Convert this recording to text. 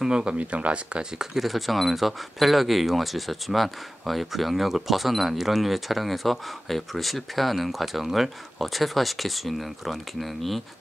Small과 medium, large까지 크기를 설정하면서 편리하게 이용할 수 있었지만 AF 영역을 벗어난 이런 류의 촬영에서 AF를 실패하는 과정을 최소화시킬 수 있는 그런 기능이.